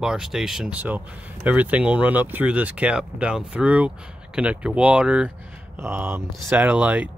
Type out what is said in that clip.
Bar station. So everything will run up through this cap, down through, connect your water, satellite.